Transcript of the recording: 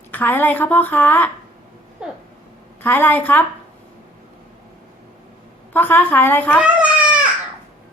ขายอะไรครับพ่อค้า ขายอะไรครับ พ่อค้าขายอะไรครับ